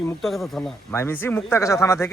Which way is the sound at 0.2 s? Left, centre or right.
Centre.